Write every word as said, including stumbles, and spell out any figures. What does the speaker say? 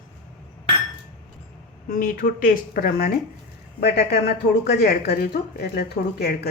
મીઠું ટેસ્ટ પ્રમાણે. બટાકામાં થોડુંક જ એડ કર્યું હતું એટલે થોડુંક એડ કર્યું.